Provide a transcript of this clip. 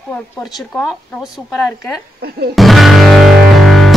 பொரிச்சிருக்கோம். Rose சூப்பராக இருக்குது.